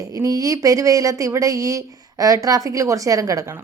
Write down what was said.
ഇനി ഈ പെരുവെയിലത്ത് ഇവിടെ ഈ ട്രാഫിക്കിൽ കുറച്ച് നേരം കിടക്കണം.